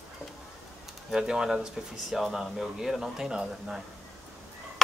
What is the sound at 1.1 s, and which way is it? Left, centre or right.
Speech, centre.